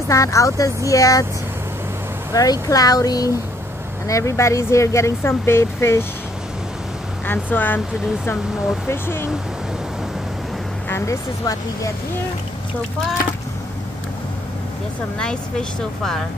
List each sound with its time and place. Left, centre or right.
0.1 s speech: left
2.3 s speech: left
7.2 s speech: left
8.8 s speech: left
10.9 s speech: left
15.1 s speech: centre